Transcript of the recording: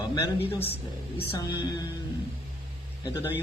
Meron dito isang, ito daw yung